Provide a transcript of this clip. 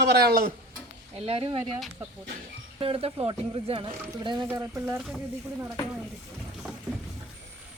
പറയാനുള്ളത്? എല്ലാവരും വരിക, സപ്പോർട്ട് ചെയ്യുക. ഇവിടുത്തെ ഫ്ലോട്ടിംഗ് ബ്രിഡ്ജാണ്. ഇവിടെ നിന്ന് പിള്ളേർക്കൊക്കെ ഇതിൽ കൂടി നടക്കാൻ ഭയങ്കര ഇഷ്ടമാണ്.